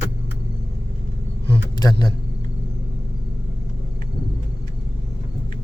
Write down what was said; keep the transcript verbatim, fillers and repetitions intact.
হুম, যান যান।